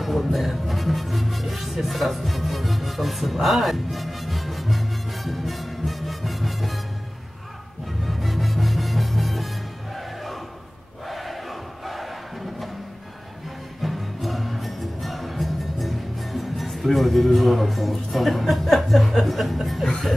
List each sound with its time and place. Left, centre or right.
0.0 s music: centre
8.0 s music: centre
9.9 s crowd: centre
11.8 s battle cry: centre
13.8 s music: centre